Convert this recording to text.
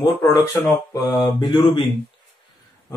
More production of bilirubin.